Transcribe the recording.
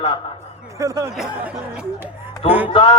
तुमचा.